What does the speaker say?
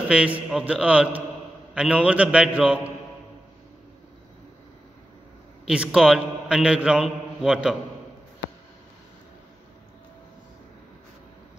Surface of the earth and over the bedrock is called underground water.